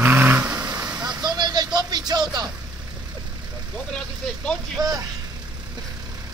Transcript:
A co nejdeš do piče tam? Tak dobre, ja si se točím.